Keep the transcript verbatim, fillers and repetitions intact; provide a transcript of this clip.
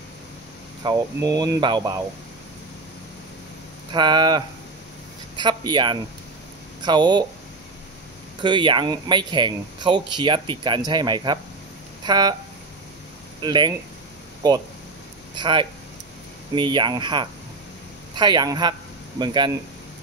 เขาหมุนเบาๆถ้า ถ้าเปลี่ยน เขา คือยังไม่แข็งเขาเคียติดกันใช่ไหมครับถ้า แรง กด ถ้า นี่ยางหัก ถ้ายางหักเหมือนกัน